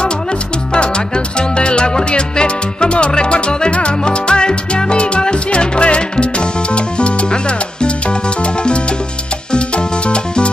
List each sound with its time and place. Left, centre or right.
0.7 s music: left